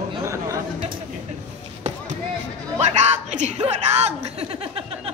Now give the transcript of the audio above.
Badak, badak.